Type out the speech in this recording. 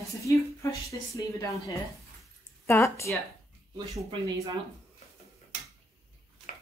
So if you push this lever down here. That? Yeah, which will bring these out.